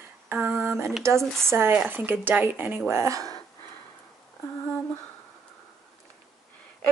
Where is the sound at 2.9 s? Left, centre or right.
Right.